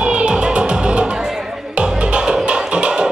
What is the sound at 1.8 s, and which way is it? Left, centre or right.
Music, centre.